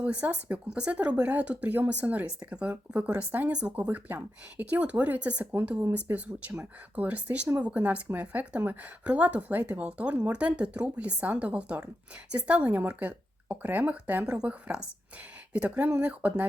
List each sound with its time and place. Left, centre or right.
0.0 s a woman's voice: centre